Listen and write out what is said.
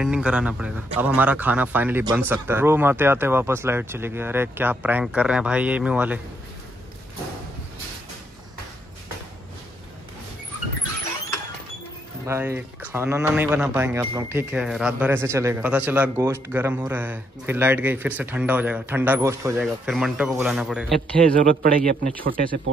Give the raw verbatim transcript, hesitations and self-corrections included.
कराना पड़ेगा। अब हमारा खाना फाइनली बन सकता है। रूम आते आते वापस लाइट चली गई। अरे क्या प्रैंक कर रहे हैं भाई ये एमयू वाले। भाई खाना ना नहीं बना पाएंगे आप लोग, ठीक है रात भर ऐसे चलेगा। पता चला गोश्त गर्म हो रहा है, फिर लाइट गई, फिर से ठंडा हो जाएगा, ठंडा गोश्त हो जाएगा, फिर मंटो को बुलाना पड़ेगा। इत्थे जरूरत पड़ेगी अपने छोटे से।